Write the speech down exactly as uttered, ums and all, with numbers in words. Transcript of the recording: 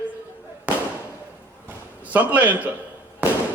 संपलं यांचं.